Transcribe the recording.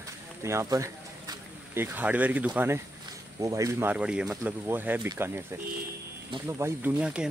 तो यहाँ पर एक हार्डवेयर की दुकान है, वो भाई भी मारवाड़ी है, मतलब वो है बीकानेर से। मतलब भाई दुनिया के।